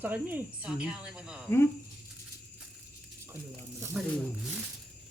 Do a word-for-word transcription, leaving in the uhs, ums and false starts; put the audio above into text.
Sa kanya eh. Hmm? Kaliwa mo. Kaliwa.